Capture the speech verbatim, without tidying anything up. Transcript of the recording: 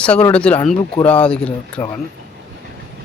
சகோதரனிடத்தில் அன்பு கூறாதிருக்கிறவன்.